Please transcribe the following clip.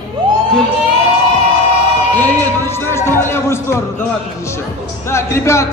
Не, ты начинаешь то на левую сторону. Давай тут еще. Так, ребята.